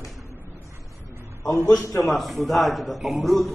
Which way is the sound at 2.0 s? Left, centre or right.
Centre.